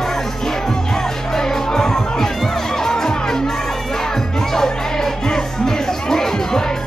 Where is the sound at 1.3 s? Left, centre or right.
Centre.